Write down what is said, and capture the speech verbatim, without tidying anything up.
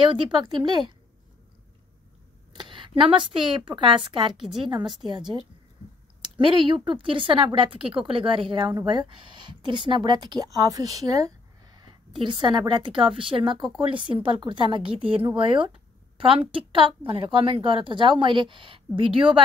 दिपक तिमीले? नमस्ते प्रकाश कार्कीजी, नमस्ते हजुर। मेरो युट्युब तिर्सना बुढाथोकी को कोले गएर हेरेर आउनुभयो? तिर्सना बुढाथोकी अफिसियल, तिर्सना बुढाथोकी अफिसियलमा को कोले सिम्पल कुर्तामा गीत हेर्नुभयो फ्रम टिकटक भनेर कमेन्ट गर त जाऊ। मैले भिडियोबाट।